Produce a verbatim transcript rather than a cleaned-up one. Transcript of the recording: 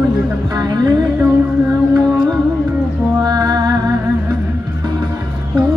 有的快乐都和我无关。